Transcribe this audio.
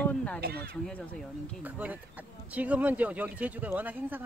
날에 뭐 정해져서 여는 게 있나요? 그거는 지금은 이제 여기 제주가 워낙 행사가.